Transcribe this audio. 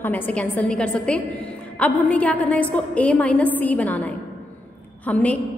हम ऐसे कैंसिल नहीं कर सकते। अब हमने क्या करना है, इसको a minus सी बनाना है। हमने।